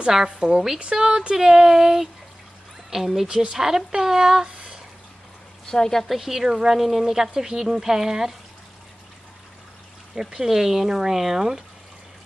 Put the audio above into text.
Are 4 weeks old today, and they just had a bath. So I got the heater running and they got their heating pad. They're playing around.